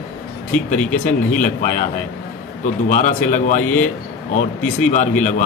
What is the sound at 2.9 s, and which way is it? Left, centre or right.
Speech, left.